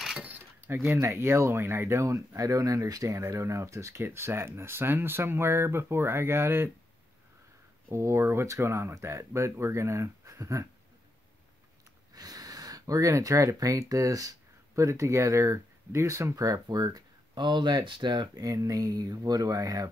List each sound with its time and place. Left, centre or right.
0.6 s speech: right
2.0 s speech: right
4.0 s speech: right
7.9 s speech: right
12.1 s speech: right
14.8 s speech: right
16.3 s speech: right
18.3 s speech: right